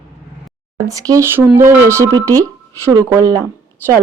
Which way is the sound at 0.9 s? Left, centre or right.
Centre.